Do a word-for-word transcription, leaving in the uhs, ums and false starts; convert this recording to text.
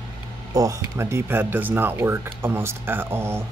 Oh, my D-pad does not work almost at all.